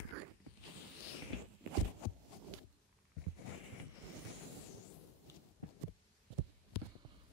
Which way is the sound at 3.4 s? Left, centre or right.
Left.